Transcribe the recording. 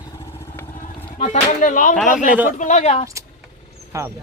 మా తగలే లోపల తగలట్లేదు. పట్టుకులాగా.